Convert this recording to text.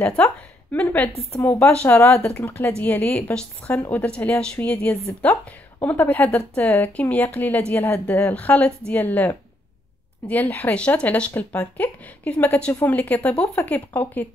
3. من بعد دزت مباشرة درت المقله ديالي باش تسخن ودرت عليها شوية ديال الزبدة، ومن طبيعة الحال درت كمية قليله ديال هاد الخليط ديال الحريشات على شكل بانكيك. كيف ما كتشوفوا ملي كيطيبوا فكيبقاو.